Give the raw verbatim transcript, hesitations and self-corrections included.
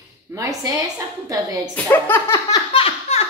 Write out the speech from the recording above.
Mas é essa puta velha descarada.